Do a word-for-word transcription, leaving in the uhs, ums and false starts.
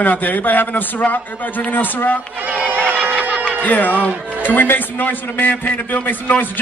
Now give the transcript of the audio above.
Out there, everybody have enough Ciroc? Everybody drinking enough Ciroc? Yeah, um, can we make some noise for the man paying the bill? Make some noise for